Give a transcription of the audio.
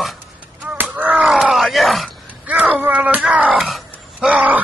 Yeah! Go, brother!